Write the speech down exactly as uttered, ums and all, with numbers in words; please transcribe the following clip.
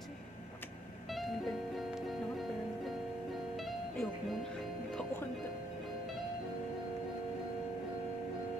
Ano ba? Ayoko muna. Hindi pa ako handa.